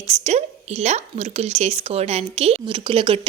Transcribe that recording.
Next ఇలా మురుకులు చేసుకోవడానికి మురుకుల గొట్ట.